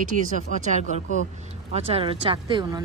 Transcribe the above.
Varieties of अचार घरको अचारहरू चाख्दै हुनुहुन्छ।